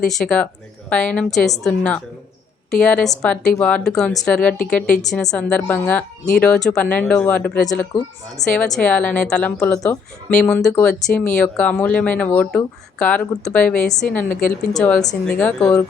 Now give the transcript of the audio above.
దిశగా పయనం చేస్తున్న TRS party ward కౌన్సిలర్గా టికెట్ ఇచ్చిన సందర్భంగా ఈరోజు 12వ వార్డు ప్రజలకు సేవ చేయాలనే తలంపులతో మీ ముందుకు వచ్చి మీ యొక్క అమూల్యమైన ఓటు కారు గుర్తుపై వేసి నన్ను గెలిపించవలసిందిగా కోరు.